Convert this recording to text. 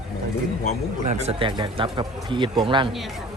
มุมหัวมุม ร้านสแต็กแดกตับกับพี่อีทโปงล่าง